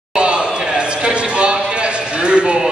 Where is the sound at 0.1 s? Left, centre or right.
Right.